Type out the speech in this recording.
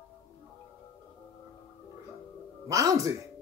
Lounzy.